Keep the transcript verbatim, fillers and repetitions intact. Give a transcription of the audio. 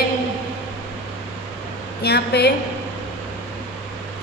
यहाँ पे।